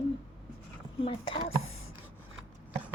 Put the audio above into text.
Makas.